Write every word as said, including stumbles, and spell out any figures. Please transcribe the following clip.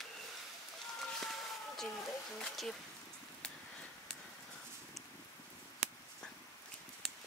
जिन्दगी के।